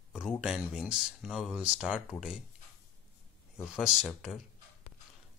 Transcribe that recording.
Root and Wings. Now we will start today your first chapter.